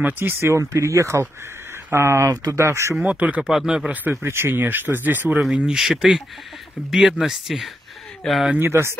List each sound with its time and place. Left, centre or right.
0.0 s speech: right
3.1 s speech: centre
3.9 s speech: right; by 7.7 s centre
8.2 s speech: centre
8.5 s speech: right